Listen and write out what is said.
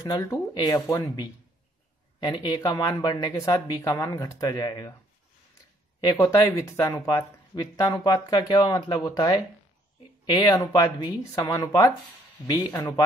To A upon B, यानी ए का मान बढ़ने के साथ बी का मान घटता जाएगा। एक होता है वित्तानुपात। वित्तानुपात का क्या मतलब होता है? ए अनुपात बी समानुपात बी अनुपात।